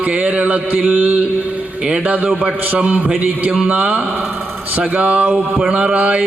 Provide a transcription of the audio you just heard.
കേരളത്തിൽ ഇടതുപക്ഷം ഭരിക്കുന്ന സഖാവ് പിണറായി.